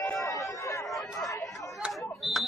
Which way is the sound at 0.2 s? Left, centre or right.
Left.